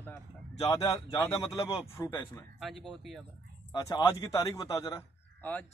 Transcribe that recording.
ज़्यादा ज़्यादा मतलब फ्रूट है इसमें। हाँ जी, बहुत ही ज़्यादा। अच्छा, आज की तारीख बताओ जरा। आज।